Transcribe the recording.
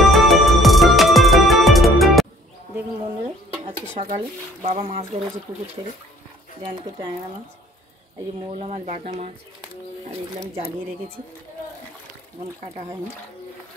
দেখুন বন্ধুরা, আজকে সকালে বাবা মাছ ধরেছে পুকুর থেকে, জ্যান্ত ট্যাংরা মাছ, এই যে মৌলা মাছ, বাটা মাছ, আর এগুলো আমি জ্বালিয়ে রেখেছি, এখন কাটা হয়নি।